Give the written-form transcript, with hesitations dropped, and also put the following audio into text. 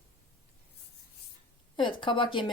Evet, kabak yemeği.